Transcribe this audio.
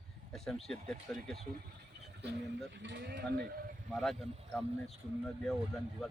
SMC અધ્યક્ષ તરીકે છું સ્કૂલની અંદર અને મારા ગામને સ્કૂલના બે ઓરડાની દિવાલ.